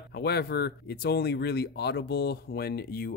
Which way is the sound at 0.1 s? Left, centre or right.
Left.